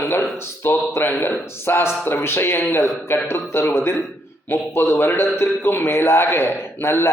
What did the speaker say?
ஸ்தோத்திரங்கள், சாஸ்திர விஷயங்கள் கற்றுத்தருவதில் 30 வருடத்திற்கும் மேலாக நல்ல.